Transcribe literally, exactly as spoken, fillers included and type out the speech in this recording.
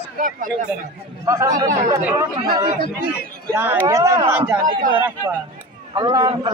Nah, dia tangan panjang, itu bola Rafa.